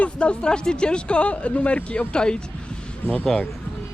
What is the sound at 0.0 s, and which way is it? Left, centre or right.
Speech, left.